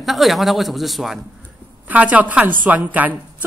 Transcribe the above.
那二氧化碳为什么是酸？它叫碳酸酐。这。